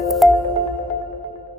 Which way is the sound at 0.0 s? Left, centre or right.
Centre.